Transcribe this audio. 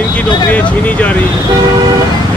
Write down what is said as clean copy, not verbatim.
इनकी नौकरियां छीनी जा रही हैं।